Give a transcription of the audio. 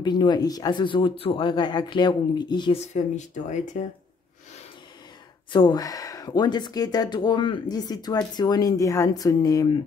Bin nur ich. Also so zu eurer Erklärung, wie ich es für mich deute. So, und es geht darum, die Situation in die Hand zu nehmen.